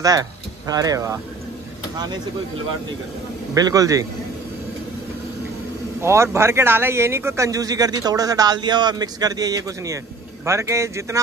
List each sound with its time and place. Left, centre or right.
0.0 s speech: centre
3.5 s speech: centre
5.9 s speech: centre